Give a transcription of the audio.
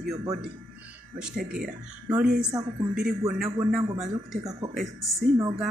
Your body, okitegeera? N'olyeyisaako ku mubiri gwonna gwonna ng'omaze okuteekako X n'ogamba.